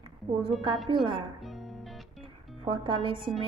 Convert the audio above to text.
Uso capilar. Fortalecimento.